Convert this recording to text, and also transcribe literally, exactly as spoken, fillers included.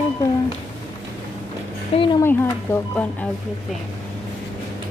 Burger. Ayun na, may hotdog on everything.